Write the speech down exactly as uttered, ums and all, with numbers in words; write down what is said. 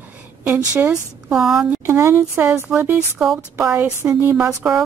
inches long. And then it says Libby Sculpt by Cindy Musgrove.